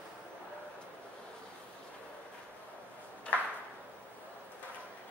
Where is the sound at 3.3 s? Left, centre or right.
Left.